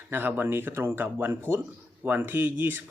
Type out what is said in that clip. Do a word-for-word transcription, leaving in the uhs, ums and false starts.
นะครับ วันนี้ก็ตรงกับวันพุธวันที่ ยี่สิบ